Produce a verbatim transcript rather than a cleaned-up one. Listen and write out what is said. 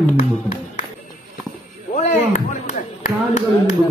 കാലുകളിൽ.